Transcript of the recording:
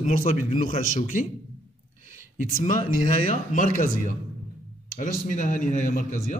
مرتبط بالنخاع الشوكي يتسمى نهاية مركزية. علاش سميناها نهاية مركزية؟